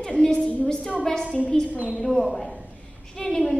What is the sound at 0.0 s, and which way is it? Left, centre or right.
Speech, centre.